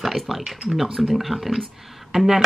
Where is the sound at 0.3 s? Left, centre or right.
Centre.